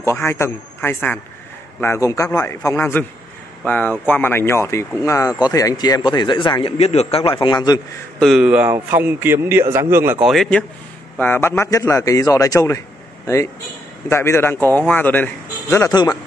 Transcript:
Có hai tầng, hai sàn là gồm các loại phong lan rừng. Và qua màn ảnh nhỏ thì cũng có thể anh chị em có thể dễ dàng nhận biết được các loại phong lan rừng. Từ phong kiếm địa giáng hương là có hết nhé. Và bắt mắt nhất là cái giò đai châu này. Đấy, hiện tại bây giờ đang có hoa rồi đây này, rất là thơm ạ.